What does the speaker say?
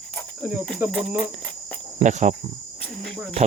อันนี้เป็นตำบลเนาะ นะครับ เป็นหมู่บ้าน